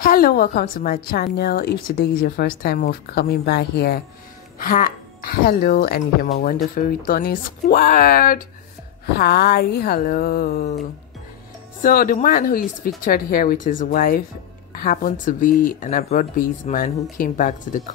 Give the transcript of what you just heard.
Hello, welcome to my channel. If today is your first time of coming by here, hello, and if you're my wonderful returning squad, hi, hello. So the man who is pictured here with his wife happened to be an abroad-based man who came back to the